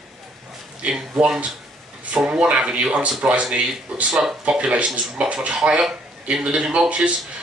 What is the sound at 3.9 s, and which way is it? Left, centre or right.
Speech, centre.